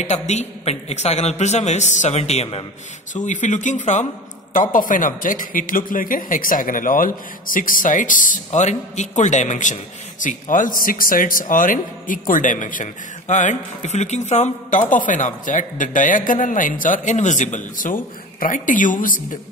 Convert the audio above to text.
Of the hexagonal prism is 70 mm. So if you're looking from top of an object, it looks like a hexagonal. All six sides are in equal dimension. See, all six sides are in equal dimension. And if you're looking from top of an object, the diagonal lines are invisible. So try to use